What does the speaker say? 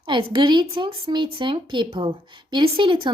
Evet, greetings, meeting people. Birisiyle.